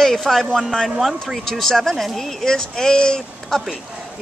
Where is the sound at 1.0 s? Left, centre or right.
Centre.